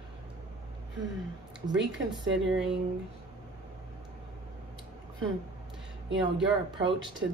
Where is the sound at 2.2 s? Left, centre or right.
Right.